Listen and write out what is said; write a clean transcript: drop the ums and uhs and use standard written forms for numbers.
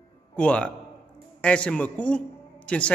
của ECM cũ trên xe.